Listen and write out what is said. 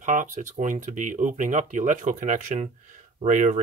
pops, it's going to be opening up the electrical connection right over